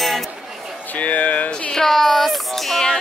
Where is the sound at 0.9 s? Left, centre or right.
Left.